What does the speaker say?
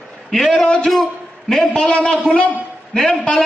ఏ రోజు నేను పలానా కులం, నేను పలానా.